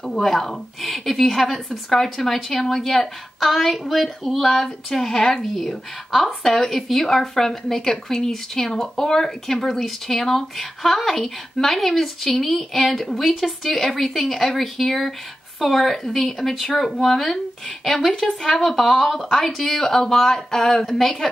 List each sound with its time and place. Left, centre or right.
0.0 s a woman's voice: centre